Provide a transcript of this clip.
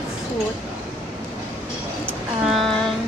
Food.